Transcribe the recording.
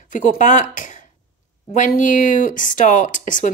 If we go back, when you start a swim